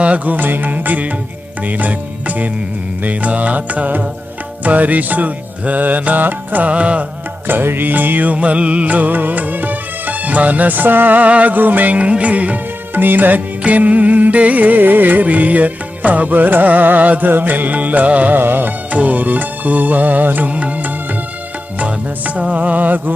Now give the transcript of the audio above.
മനസ്സാകുമെങ്കിൽ നിനക്കെന്നെ നാഥ പരിശുദ്ധനാക്കാൻ കഴിയുമല്ലോ. മനസ്സാകുമെങ്കിൽ നിനക്കെന്റെ ഏറിയ അപരാധമെല്ലാം പൊറുക്കുവാനും മനസ്സാകും.